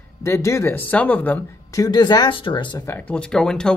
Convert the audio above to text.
that do this. Some of them to disastrous effect. Let's go into